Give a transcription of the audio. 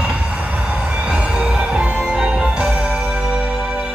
(no speech)